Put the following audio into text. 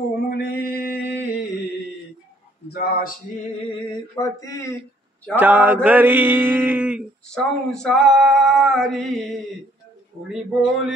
मुली जाशी पती च्या घरी. संसारी कुणी बोली.